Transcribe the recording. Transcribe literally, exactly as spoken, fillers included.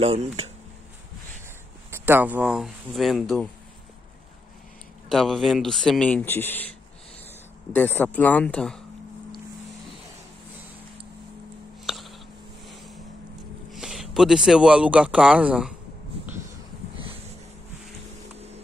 Que tava vendo, tava vendo sementes dessa planta. Pode ser eu vou alugar casa.